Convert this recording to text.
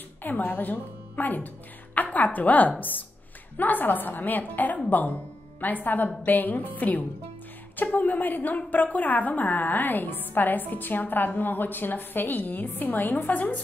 É, morava junto com o marido. Há 4 anos. Nosso relacionamento era bom, mas estava bem frio. Tipo, meu marido não me procurava mais, parece que tinha entrado numa rotina feíssima e não fazia um